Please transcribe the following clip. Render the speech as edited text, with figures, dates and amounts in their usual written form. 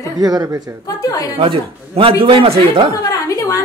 बिहे गरेर बेचे। कति हैरान। हजुर, उहाँ दुबईमा छ यो त। हामीले।